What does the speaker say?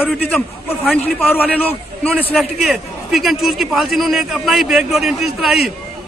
Favouritism और financially power वाले लोग उन्होंने सिलेक्ट किए। Pick and choose की पॉलिसी उन्होंने अपना ही बैकडोर एंट्रीज कराई।